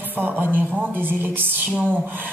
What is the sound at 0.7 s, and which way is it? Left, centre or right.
Speech, right.